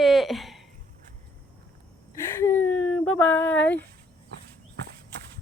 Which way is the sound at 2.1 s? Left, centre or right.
Centre.